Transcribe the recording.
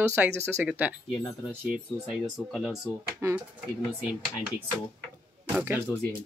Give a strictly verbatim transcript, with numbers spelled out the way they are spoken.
Sizes ಸಿಗುತ್ತೆ. ಎಲ್ಲ ಥರ shapes, sizes, colours. ಹ್ಞೂ ಇದನ್ನು ಸೇಮ್ ಆಂಟಿಕ್ಸು. ಓಕೆ. ಜರ್ದೋಸಿ.